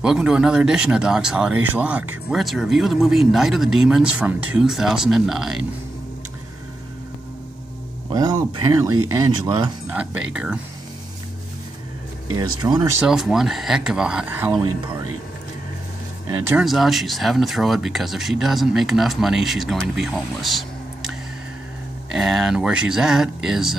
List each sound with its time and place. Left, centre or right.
0.0 s speech: centre
8.1 s speech: centre
9.8 s speech: centre
12.4 s speech: centre
13.0 s speech: centre
16.4 s speech: centre
22.1 s speech: centre